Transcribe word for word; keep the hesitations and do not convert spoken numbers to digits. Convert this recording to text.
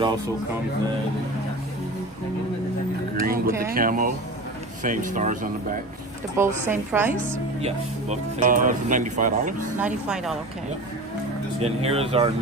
It also comes in green with the Okay. camo, same stars on the back. They're both same price? Yes, both the same Uh, price. ninety-five dollars. Ninety-five dollars. Okay. Yep. Then here is our